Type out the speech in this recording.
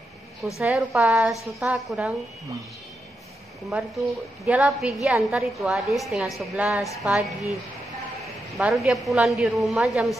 Kong saya rupa so tako dang. Kong baru tu dia lah pigi antar itu ade 10.30 pagi. Baru dia pulang di rumah jam.